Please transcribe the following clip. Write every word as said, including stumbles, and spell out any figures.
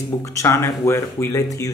Facebook channel where we let you.